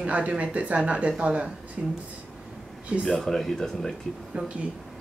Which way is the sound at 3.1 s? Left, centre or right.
Centre.